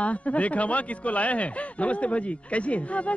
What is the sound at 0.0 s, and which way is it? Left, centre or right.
A man's voice, left.